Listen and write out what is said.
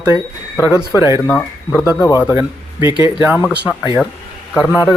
പ്രഗത്ഭരായിരുന്ന മൃദംഗവാദകൻ VK Ramakrishna Iyer, Karnataka.